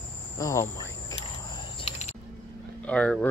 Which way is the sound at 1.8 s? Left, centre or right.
Left.